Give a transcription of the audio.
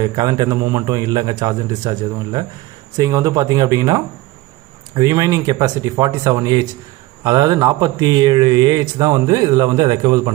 Current எந்த மூவ்மெண்ட்டும் இல்லைங்க, charge and discharge எதுவும் இல்லை. ஸோ இங்கே வந்து பார்த்தீங்க அப்படின்னா ரிமைனிங் கெப்பாசிட்டி 47 AH, அதாவது 47 AH தான் வந்து இதில் வந்து ரெக்கவர்.